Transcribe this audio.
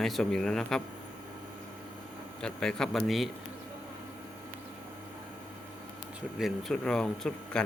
ให้ชมอีกแล้วนะครับ จัดไปครับวันนี้ ชุดเด่นชุดรองชุดกัน